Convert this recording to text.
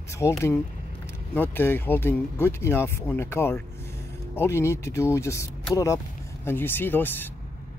It's holding, not holding good enough on the car. All you need to do, just pull it up, and you see those.